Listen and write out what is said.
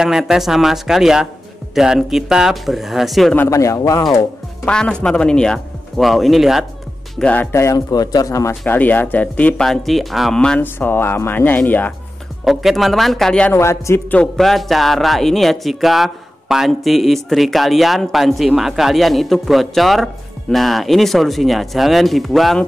Netes sama sekali ya. Dan kita berhasil teman-teman ya. Wow, panas teman-teman ini ya. Wow, ini lihat, nggak ada yang bocor sama sekali ya. Jadi panci aman selamanya ini ya. Oke teman-teman, kalian wajib coba cara ini ya. Jika panci istri kalian, panci emak kalian itu bocor, nah ini solusinya, jangan dibuang.